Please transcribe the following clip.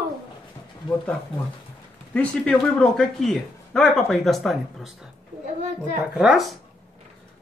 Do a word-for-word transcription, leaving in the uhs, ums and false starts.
Вот так вот. Ты себе выбрал какие? Давай папа их достанет просто. Вот так раз.